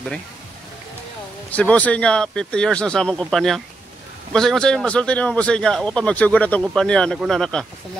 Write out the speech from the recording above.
Si Bossing nga 50 years na sa among kumpanya. Bossing, unsa yung masulti nimo, Bossing, nga wa pa magsugod atong kumpanya, naguna na ka?